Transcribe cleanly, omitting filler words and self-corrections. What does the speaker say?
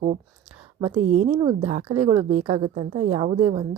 ಮತ್ತು ಏನೇನು ದಾಖಲೆಗಳು ಬೇಕಾಗುತ್ತೆ ಅಂತ ಯಾವುದೇ ಒಂದು.